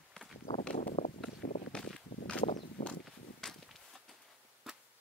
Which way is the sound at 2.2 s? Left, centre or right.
Left.